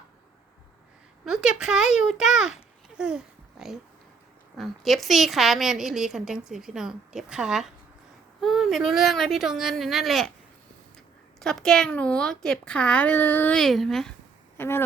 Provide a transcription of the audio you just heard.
หนูเจ็บขาอยู่จ้า เออ ไป เอาเจ็บสี่ขาแมนอีหลีขันจังสีพี่น้อง เจ็บขา โอ้ยไม่รู้เรื่องเลยพี่ทองเงินอยู่นั่นแหละ ชอบแกล้งหนูเจ็บขาไปเลยเห็นไหมใช่ไหม?